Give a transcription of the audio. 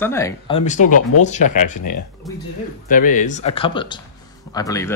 Stunning. And then we still got more to check out in here. We do. There is a cupboard, I believe.